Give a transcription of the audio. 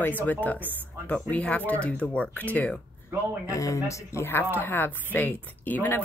Always with us, but we have to do the work too. And you have to have faith, even if